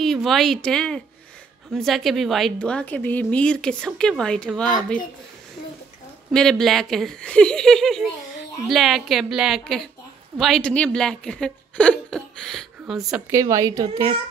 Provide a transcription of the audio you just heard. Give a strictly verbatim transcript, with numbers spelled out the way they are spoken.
White हैं, हमजा के भी वाइट, दुआ के भी, मीर के, सबके वाइट हैं। वाह भाई, मेरे ब्लैक हैं। ब्लैक है, ब्लैक है, वाइट नहीं है, ब्लैक है। हाँ, सबके वाइट होते हैं।